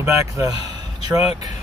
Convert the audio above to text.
Back the truck.